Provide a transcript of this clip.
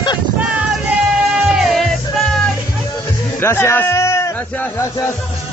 Gracias, gracias, gracias.